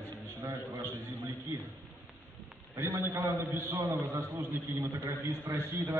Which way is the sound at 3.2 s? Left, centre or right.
Right.